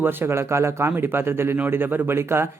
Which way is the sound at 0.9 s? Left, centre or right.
Right.